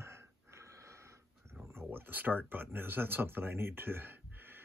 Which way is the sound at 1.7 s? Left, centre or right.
Right.